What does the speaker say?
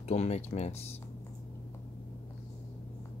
Don't make mess.